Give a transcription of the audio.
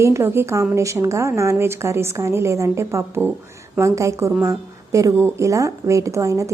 దీంట్లోకి కాంబినేషన్గా non veg curries కానీ లేదంటే పప్పు, వంకాయ కుర్మా, పెరుగు ఇలా వేటితో అయినా.